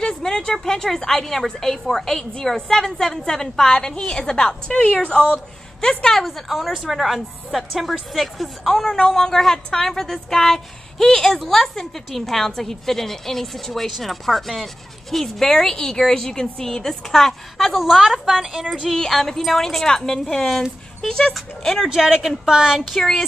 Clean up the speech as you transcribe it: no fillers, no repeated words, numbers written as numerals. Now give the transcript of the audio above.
Miniature Pinscher. His ID number is A4807775, and he is about 2 years old. This guy was an owner surrender on September 6th because his owner no longer had time for this guy. He is less than 15 pounds, so he'd fit in any situation, an apartment. He's very eager, as you can see. This guy has a lot of fun energy. If you know anything about Min Pins, he's just energetic and fun, curious.